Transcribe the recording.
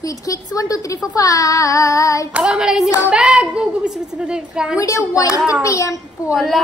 Sweet cakes 1 2 3 4 5. അപ്പൊ നമ്മളെ video wind up ചെയ്യാൻ പോവാ.